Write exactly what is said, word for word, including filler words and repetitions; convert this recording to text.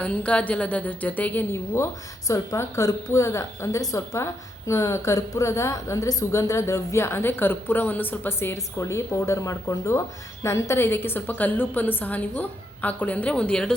ಗಂಗಾಜಲದ ಜೊತೆಗೆ ನೀವು ಸ್ವಲ್ಪ ಕರ್ಪೂರದ, ಅಂದರೆ ಸ್ವಲ್ಪ ಕರ್ಪೂರದ, ಅಂದರೆ ಸುಗಂಧ ದ್ರವ್ಯ, ಅಂದರೆ ಕರ್ಪೂರವನ್ನು ಸ್ವಲ್ಪ ಸೇರಿಸ್ಕೊಳ್ಳಿ ಪೌಡರ್ ಮಾಡಿಕೊಂಡು. ನಂತರ ಇದಕ್ಕೆ ಸ್ವಲ್ಪ ಕಲ್ಲುಪ್ಪನ್ನು ಸಹ ನೀವು ಹಾಕ್ಕೊಳ್ಳಿ. ಅಂದರೆ ಒಂದು ಎರಡು.